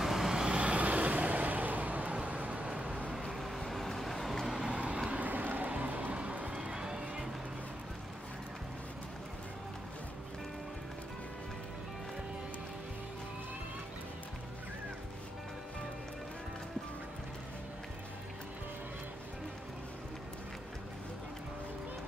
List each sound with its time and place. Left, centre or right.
0.0 s vehicle: centre
0.4 s vehicle: right
0.7 s vehicle: right
2.2 s vehicle: right
3.3 s vehicle: centre
4.6 s vehicle: right
5.2 s vehicle: right
6.1 s run: right
6.5 s run: right